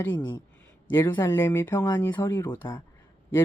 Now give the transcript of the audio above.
예루살렘이 평안히 서리로다.